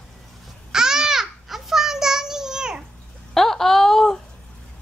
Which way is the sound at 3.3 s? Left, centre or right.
Centre.